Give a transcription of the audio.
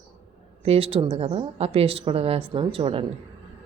Paste ఉంది కదా, ఆ పేస్ట్ కూడా వేస్తున్నాను చూడండి.